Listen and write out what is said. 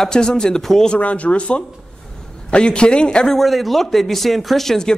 Baptisms in the pools around Jerusalem? Are you kidding? Everywhere they'd look, they'd be seeing Christians give